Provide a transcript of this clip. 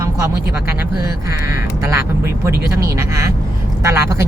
ฝั่งขวามือที่ว่าการอำเภอค่ะ ตลาดเพิ่นพอดีอยู่ทางนี้นะคะ ตลาดพระ